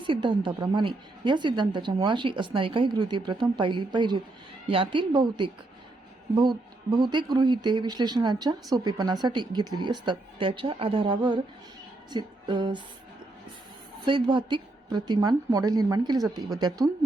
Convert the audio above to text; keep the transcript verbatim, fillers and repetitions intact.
सिद्धांताप्रमाणे या सिद्धांताच्या मुळाशी असणारी काही गृहिते प्रथम पाहिली पाहिजेत. यातील बहुतेक बहु बहुतेक गृहिते विश्लेषणाच्या सोपेपणासाठी घेतलेली असतात. त्याच्या आधारावर सि सैद्धांतिक प्रतिमान मॉडेल निर्माण केले जाते व त्यातून.